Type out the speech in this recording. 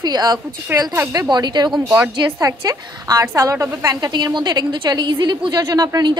কুচি ফ্রেল থাকবে, বডিটা এরকম গর্জিয়াস থাকছে। আর সালোয়ার হবে প্যান কাটিং এর মধ্যে। এটা কিন্তু চাইলে ইজিলি পূজার জন্য আপনারা নিতে।